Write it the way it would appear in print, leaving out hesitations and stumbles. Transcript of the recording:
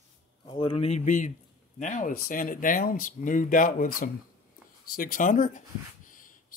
All it'll need to be now is sand it down, smoothed out with some 600.